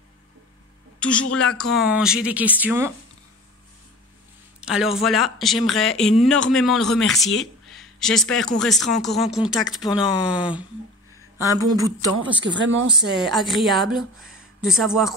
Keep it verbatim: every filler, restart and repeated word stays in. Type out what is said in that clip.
Toujours là quand j'ai des questions. Alors voilà, j'aimerais énormément le remercier. J'espère qu'on restera encore en contact pendant un bon bout de temps, parce que vraiment c'est agréable de savoir.